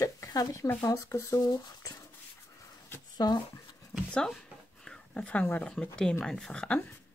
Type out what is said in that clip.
Stück habe ich mir rausgesucht. So und so. Dann fangen wir doch mit dem einfach an.